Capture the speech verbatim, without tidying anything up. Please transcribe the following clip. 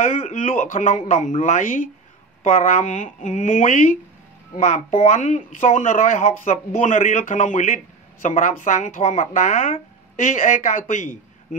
លក់ក្នុងតម្លៃប្រាំមួយបាទពាន់សូន្យរយហុកសិបបួនរៀលក្នុងមួយលីត្រ សម្រាប់សាំងធម្មតា E A កៅសិបពីរ។